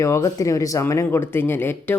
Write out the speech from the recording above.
രോഗത്തിന് ഒരു ശമനം കൊടുത്തു കഴിഞ്ഞാൽ ഏറ്റവും.